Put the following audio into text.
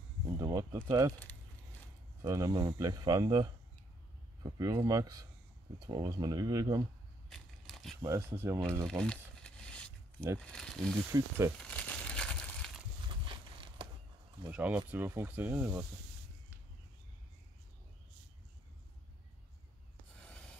In der Wartezeit. So, nehmen wir Black Thunder für Pyromax, die zwei, was wir noch übrig haben. Und schmeißen sie einmal so ganz nett in die Pfütze. Mal schauen, ob sie überhaupt funktionieren, ich weiß nicht.